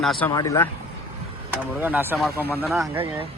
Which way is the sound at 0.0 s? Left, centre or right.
Centre.